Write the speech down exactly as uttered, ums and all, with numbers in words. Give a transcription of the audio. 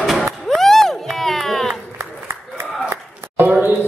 Woo! Yeah! Is.